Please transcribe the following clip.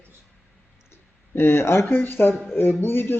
Arkadaşlar bu video